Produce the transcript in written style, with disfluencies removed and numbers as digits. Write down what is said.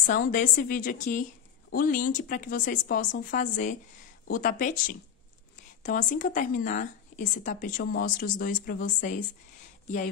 Desse vídeo aqui o link para que vocês possam fazer o tapetinho. Então, assim que eu terminar esse tapete, eu mostro os dois pra vocês. E aí,